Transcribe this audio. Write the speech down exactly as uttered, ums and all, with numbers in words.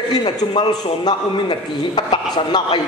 In a chu mal som na umin a ti a tak san na ai.